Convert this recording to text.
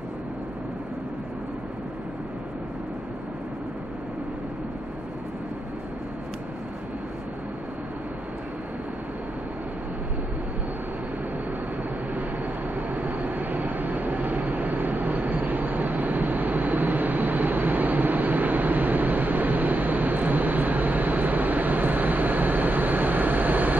(no speech)